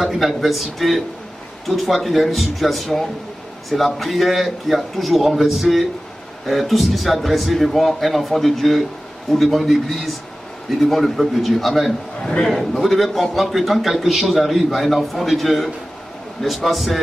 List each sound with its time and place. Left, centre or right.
0.0 s a man's voice: centre
12.2 s a man's voice: centre
12.5 s a man's voice: centre